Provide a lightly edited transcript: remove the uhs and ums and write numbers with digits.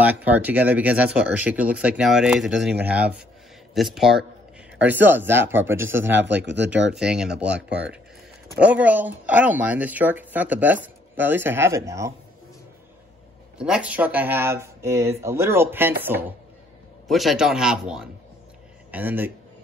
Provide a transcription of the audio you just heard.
Black part together, because that's what Earthshaker looks like nowadays. It doesn't even have this part. Or it still has that part, but it just doesn't have, like, the dirt thing and the black part. But overall, I don't mind this truck. It's not the best, but at least I have it now. The next truck I have is a literal pencil, which I don't have one. And then the